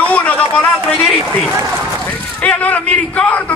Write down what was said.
Uno dopo l'altro i diritti. E allora mi ricordo.